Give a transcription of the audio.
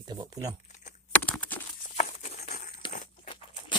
Kita bawa pulang.